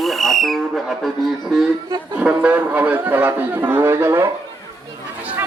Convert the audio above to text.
হাতুড় হাতে দিয়েছি, সুন্দরভাবে খেলাটি শুরু হয়ে গেল।